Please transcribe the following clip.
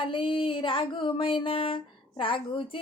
आली राघू मैना, राघूची.